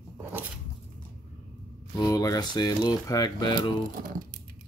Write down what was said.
Little, like I said, little pack battle.